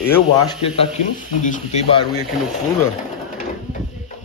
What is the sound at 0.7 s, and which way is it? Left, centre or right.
Speech, left.